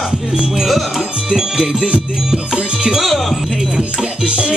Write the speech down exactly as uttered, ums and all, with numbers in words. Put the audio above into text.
Lipstick gave this dick a French kiss. Pay for this rapper shit.